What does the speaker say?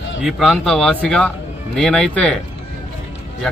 ఈ ప్రాంత వాసిగా నేనైతే.